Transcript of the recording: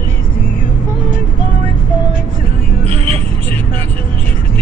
To you, falling, falling, falling to you.